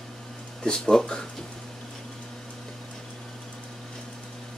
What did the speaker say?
This book.